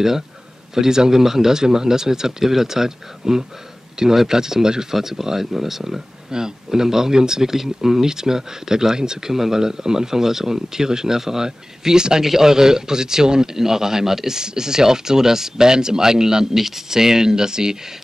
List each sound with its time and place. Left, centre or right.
0.7 s speech: centre
9.3 s a man's voice: centre